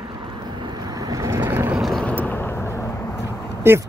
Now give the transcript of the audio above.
If